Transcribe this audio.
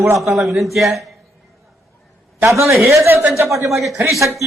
त्यामुळे आपल्याला विनंती आहे की आपल्याला हे जर त्यांच्या पाठीमागे खरी शक्ती.